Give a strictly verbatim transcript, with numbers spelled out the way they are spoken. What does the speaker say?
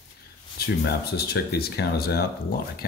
Two maps. Let's check these counters out. A lot of